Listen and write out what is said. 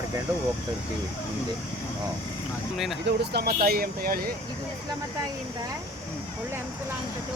ಮಾಡ್ಕೊಂಡು ಹೋಗ್ತಾ ಇರ್ತೀವಿ ಮುಂದೆ. ಹಾಂ. ಇದು ಉಡುಸ್ತಮ್ಮ ತಾಯಿ ಅಂತ ಹೇಳಿ. ಇದು ಉಸ್ಲಮ್ಮ ತಾಯಿಯಿಂದ ಒಳ್ಳೆ ಅನುಕೂಲ ಅನ್ಸುತ್ತೆ.